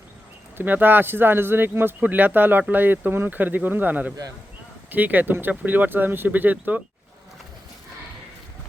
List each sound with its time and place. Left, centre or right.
0.5 s speech: right